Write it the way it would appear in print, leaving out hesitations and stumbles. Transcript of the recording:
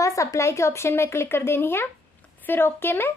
बस अप्लाई के ऑप्शन में क्लिक कर देनी है, फिर ओके में।